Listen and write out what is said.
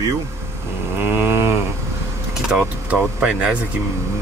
Aqui tá outro painel, isso aqui.